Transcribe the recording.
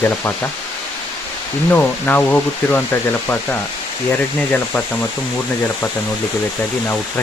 ಜಲಪಾತ. ಇನ್ನು ನಾವು ಹೋಗುತ್ತಿರುವಂಥ ಜಲಪಾತ ಎರಡನೇ ಜಲಪಾತ ಮತ್ತು ಮೂರನೇ ಜಲಪಾತ ನೋಡಲಿಕ್ಕೆ ಬೇಕಾಗಿ ನಾವು.